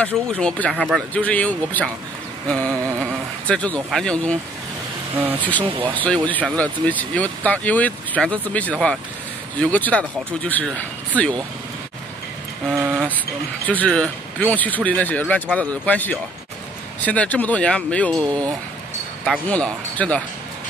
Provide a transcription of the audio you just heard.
那时候为什么不想上班了？就是因为我不想，在这种环境中，去生活，所以我就选择了自媒体。因为选择自媒体的话，有个最大的好处就是自由，就是不用去处理那些乱七八糟的关系啊。现在这么多年没有打工了，真的。